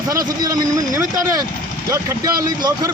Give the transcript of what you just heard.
सणासुदीच्या निमित्ताने या खड्ड्या लवकर.